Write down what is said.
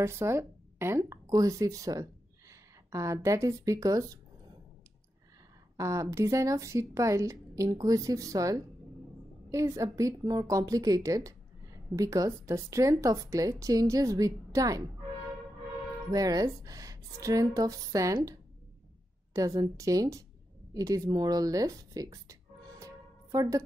Soil and cohesive soil. That is because design of sheetpile in cohesive soil is a bit more complicated because the strength of clay changes with time, whereas strength of sand doesn't change, it is more or less fixed. For the